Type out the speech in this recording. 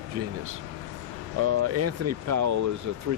Genius. Anthony Powell is a three.